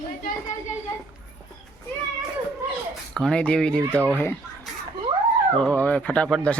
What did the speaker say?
ઘણી દેવી દેવતાઓ છે. તો હવે ફટાફટ દર્શન.